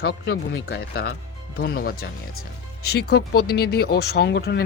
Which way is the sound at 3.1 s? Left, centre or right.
Left.